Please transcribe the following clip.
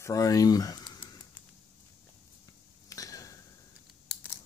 Frame.